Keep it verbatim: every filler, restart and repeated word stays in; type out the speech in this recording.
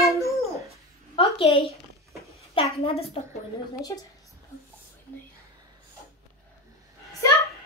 Окей. Так, надо спокойно, значит, спокойно. Все?